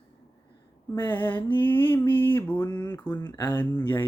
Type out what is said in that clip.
แม่นี้มีบุญคุณอันใหญ่